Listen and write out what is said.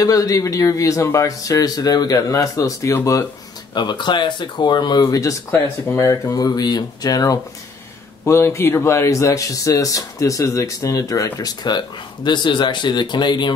Hey, Brother DVD Reviews Unboxing Series. Today we got a nice little steelbook of a classic horror movie, just a classic American movie in general. William Peter Blatty's Exorcist. This is the extended director's cut. This is actually the Canadian